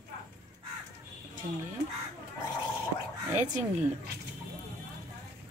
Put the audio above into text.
चिंगी, ए चिंगी।